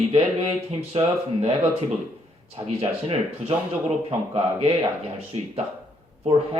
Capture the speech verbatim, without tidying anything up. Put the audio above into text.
Evaluate himself negatively. 자기 자신을 부정적으로 평가하게 야기할 수 있다. For.